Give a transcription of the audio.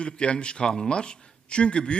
Gelmiş kanunlar. Çünkü büyük